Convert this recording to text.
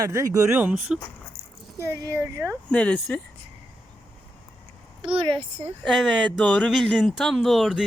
Nerede? Görüyor musun? Görüyorum. Neresi? Burası. Evet, doğru bildin. Tam da orada.